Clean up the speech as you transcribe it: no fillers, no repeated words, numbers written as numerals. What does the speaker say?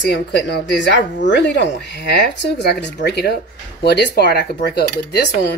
See, I'm cutting off this. I really don't have to because I could just break it up. Well, this part I could break up, but this one.